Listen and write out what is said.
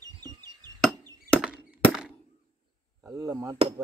கல்லை மாற்றப்ப.